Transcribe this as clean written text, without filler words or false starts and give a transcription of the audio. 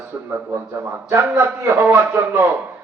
সুন্নাত ওয়াল জামাত। জান্নাতি হওয়ার জন্য।